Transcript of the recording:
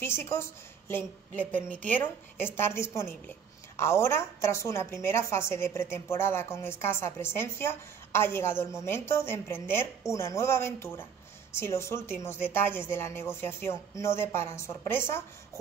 Físicos le permitieron estar disponible. Ahora, tras una primera fase de pretemporada con escasa presencia, ha llegado el momento de emprender una nueva aventura. Si los últimos detalles de la negociación no deparan sorpresa,